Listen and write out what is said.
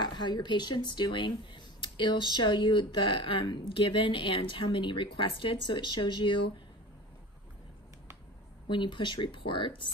How your patient's doing. It'll show you the given and how many requested. So it shows you when you push reports.